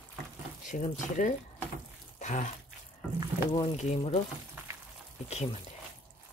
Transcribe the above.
시금치를 다 뜨거운 기름으로 익히면 돼요.